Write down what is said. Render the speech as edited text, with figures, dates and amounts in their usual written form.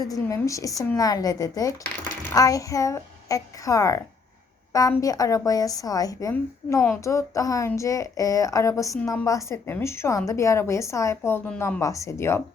Edilmemiş isimlerle dedik. I have a car. Ben bir arabaya sahibim. Ne oldu? Daha önce arabasından bahsetmemiş. Şu anda bir arabaya sahip olduğundan bahsediyor.